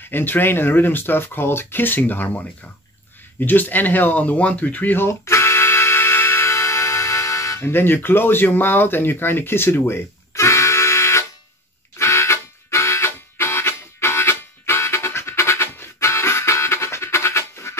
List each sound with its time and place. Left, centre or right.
0.0 s speech: left
3.3 s a sound: left
7.6 s speech: left
10.3 s music: left
12.0 s harmonica: left